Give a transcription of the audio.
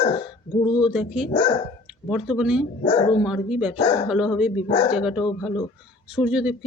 গুরুও দেখে। বর্তমানে গুরু মার্গী, ব্যবসাও ভালো হবে, বিবাহের জায়গাটাও ভালো। সূর্যদেবকে।